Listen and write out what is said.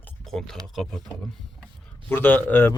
Kontağı kapatalım. Burada.